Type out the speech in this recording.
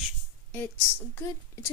It's good. It's